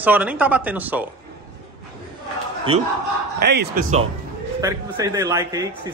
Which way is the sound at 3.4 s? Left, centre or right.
Right.